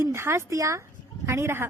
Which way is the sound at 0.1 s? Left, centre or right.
Right.